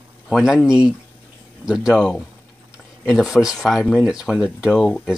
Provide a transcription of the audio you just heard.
When I knead the dough, in the first 5 minutes when the dough is